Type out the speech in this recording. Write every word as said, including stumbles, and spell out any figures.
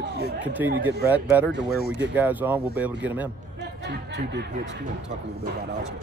Continue to get better to where we get guys on, we'll be able to get them in. Two, two big hits. Can you talk a little bit about Alex?